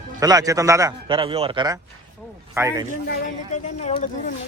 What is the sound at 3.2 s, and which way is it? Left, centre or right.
Speech, left.